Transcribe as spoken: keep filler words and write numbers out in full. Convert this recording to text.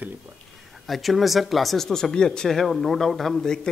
Actual में sir classes तो सभी अच्छे हैं और नो डाउट हम देखते।